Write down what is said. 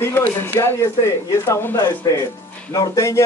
Estilo esencial y esta onda norteña.